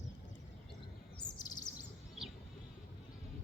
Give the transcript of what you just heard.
(no speech)